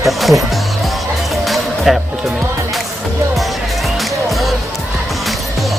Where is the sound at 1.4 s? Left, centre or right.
Centre.